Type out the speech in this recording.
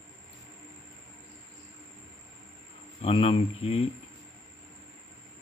Anam ki.